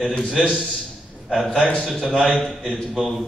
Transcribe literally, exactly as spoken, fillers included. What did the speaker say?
It exists, and thanks to tonight, it will.